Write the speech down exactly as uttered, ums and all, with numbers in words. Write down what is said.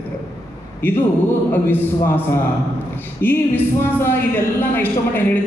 ಇದು ವಿಶ್ವಾಸ. ಈ ವಿಶ್ವಾಸ ಇಲ್ಲೆಲ್ಲ ನಾ ಇಷ್ಟೋ ಮಟ್ಟ ಹೇಳಿದ್ದೆ.